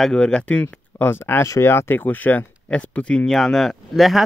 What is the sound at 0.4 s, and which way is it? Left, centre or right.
Speech, left.